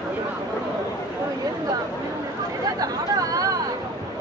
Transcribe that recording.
얘는 알아.